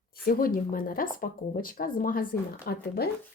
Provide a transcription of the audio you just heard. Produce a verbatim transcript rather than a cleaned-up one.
Сьогодні в мене розпаковочка з магазину А Т Б.